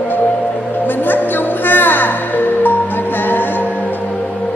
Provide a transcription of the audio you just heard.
Mình hát chung ha. Ok.